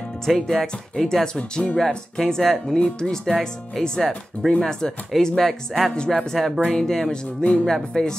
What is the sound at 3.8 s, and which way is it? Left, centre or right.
Speech, centre.